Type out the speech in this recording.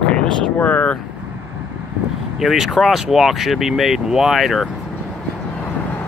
Okay, this is where, you know, these crosswalks should be made wider.